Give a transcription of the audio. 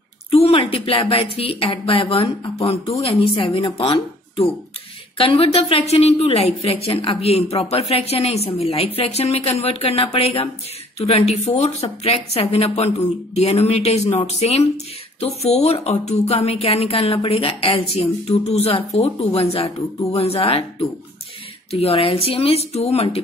2 multiply by 3 add by 1 upon 2 यानी 7 upon 2। Convert the fraction into like fraction. अब ये improper fraction है, इसे हमें लाइक फ्रैक्शन में कन्वर्ट करना पड़ेगा। तो 24 subtract 7 upon 2, denominator is not same, तो 4 और 2 का हमें क्या निकालना पड़ेगा, LCM। 2 2 are 4, 2 1 are 2, 2 1 are 2। तो your LCM is 2 multiply।